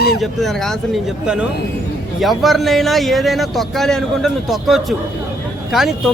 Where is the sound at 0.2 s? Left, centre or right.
Centre.